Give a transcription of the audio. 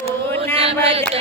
ભજન.